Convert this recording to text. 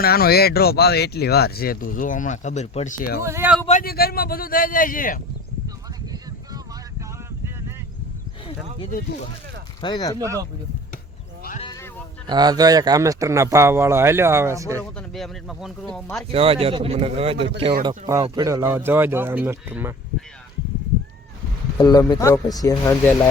આનો એ ડ્રોપ આવે એટલી વાર છે, તું જો હમણાં ખબર પડશે હવે. તું ઉપાધિ ઘરમાં બધું થઈ જાય છે. તને કીધું તું થઈ ગયા. હા, જો એક આમેસ્ટર ના ભાવ વાળો હાલ્યો આવે છે. બોલો, હું તને 2 મિનિટમાં ફોન કરું માર્કેટ. જવા દો તો મને જવા દો, કેવડો ભાવ પડ્યો, લાવો જવા દો આમેસ્ટરમાં. હેલો મિત્રો, પછી સાંજે.